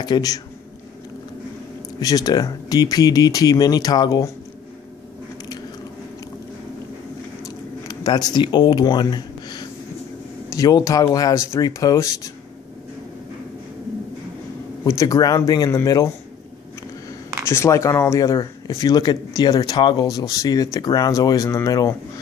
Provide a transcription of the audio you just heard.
Package. It's just a DPDT mini toggle. That's the old one. The old toggle has three posts, with the ground being in the middle. Just like on all the other, if you look at the other toggles, you'll see that the ground's always in the middle.